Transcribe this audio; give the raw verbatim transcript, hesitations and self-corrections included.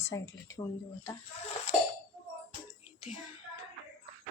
साईडला ठेवून देऊ आता इथे.